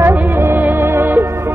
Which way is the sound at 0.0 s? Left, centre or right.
Right.